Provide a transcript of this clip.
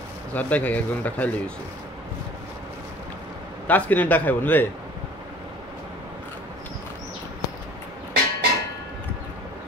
যারটাই খাই, একজনটা খাইলে হয়েছে। তাসকিনেরটা খাইব রে।